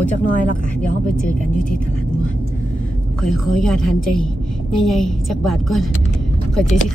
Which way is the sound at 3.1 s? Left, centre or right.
Centre.